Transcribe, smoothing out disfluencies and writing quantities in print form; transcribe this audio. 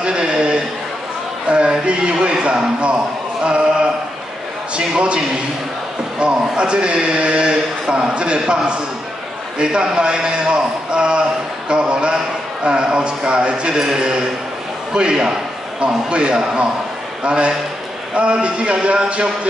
这个李会长吼，啊，辛苦一年，吼，啊，这个把这个棒子会当来呢吼，啊，交予咱啊后一届的这个会啊，吼会啊吼，按呢，啊，伫这个遮祝。